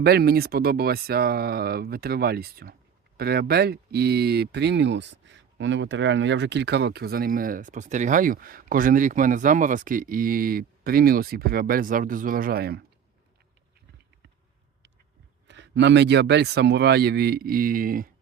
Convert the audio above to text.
Мені сподобалася витривалістю. Приабель і Приміус, вони от реально, я вже кілька років за ними спостерігаю. Кожен рік в мене заморозки, і Приміус, і Приабель завжди з урожаєм. На Медіабель, Самураєві і.